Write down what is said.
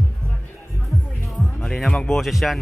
Ano po yun? Mali na magboses yan.